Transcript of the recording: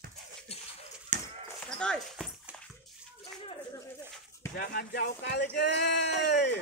Jangan jauh kali, Ki.